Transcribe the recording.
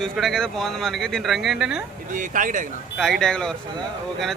చూసుకోవడానికి అయితే బాగుంది మనకి. దీని రంగు ఏంటని? ఇది కాకిడాగ. కాకిడాగలో వస్తుందా? ఓకేనా.